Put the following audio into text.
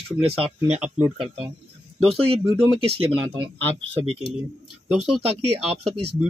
Student के साथ मैं अपलोड करता हूँ। दोस्तों ये वीडियो मैं किस लिए बनाता हूँ, आप सभी के लिए दोस्तों, ताकि आप सब इस वीडियो।